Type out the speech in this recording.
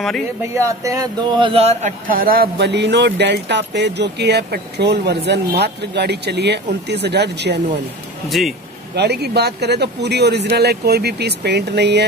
हमारी? ये भैया आते हैं 2018 बलेनो डेल्टा पे, जो कि है पेट्रोल वर्जन, मात्र गाड़ी चली है 29,000 जेन्युइन। जी। गाड़ी की बात करें तो पूरी ओरिजिनल है, कोई भी पीस पेंट नहीं है।